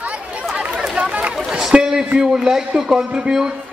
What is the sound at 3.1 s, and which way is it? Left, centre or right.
Speech, right.